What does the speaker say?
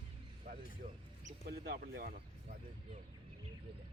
વાદળી જો. ઉપર તો આપણે લેવાનો. વાદળી જો.